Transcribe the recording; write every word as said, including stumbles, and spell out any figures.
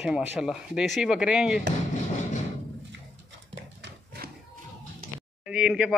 माशाल्लाह देसी बकरे हैं ये जी। इनके पास।